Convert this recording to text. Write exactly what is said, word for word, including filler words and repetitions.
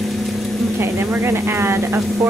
Okay, then we're gonna add a four.